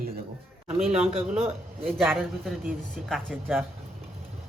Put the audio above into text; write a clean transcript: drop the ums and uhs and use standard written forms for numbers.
দেবো। আমি লঙ্কাগুলো এই জারের ভিতরে দিয়ে দিচ্ছি, কাচের জার।